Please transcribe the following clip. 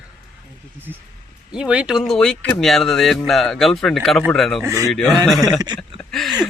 ಈ ವೈಟ್ ಒಂದು ಒಯ್ಕ್ ಯಾರದ ಎನ್ನ ಗರ್ಲ್ ಫ್ರೆಂಡ್ ಕಡಪುಡ್ರ ಒಂದು ವಿಡಿಯೋ.